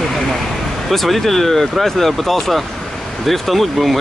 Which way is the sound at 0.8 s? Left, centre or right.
Centre.